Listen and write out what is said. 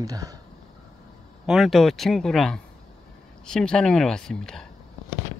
오늘도 친구랑 심산행을 왔습니다.